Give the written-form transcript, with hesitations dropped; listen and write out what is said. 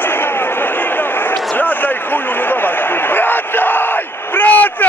Wracaj chuju, no zobacz kurwa. Wracaj! Wracaj!